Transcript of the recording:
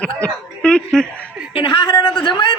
એને હાહરાના તો જમાય.